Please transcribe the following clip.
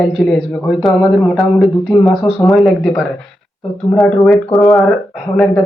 চলে আসবে। হয়তো আমাদের মোটামুটি 2-3 মাসও সময় লাগতে পারে। তো তোমরা একটু ওয়েট করো। আর অনেক।